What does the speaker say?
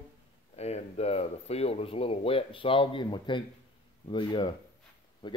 And the field is a little wet and soggy, and we can't, the